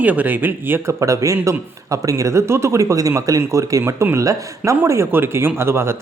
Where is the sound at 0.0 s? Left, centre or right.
Right.